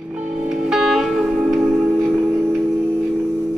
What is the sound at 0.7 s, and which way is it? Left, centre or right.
Music, centre.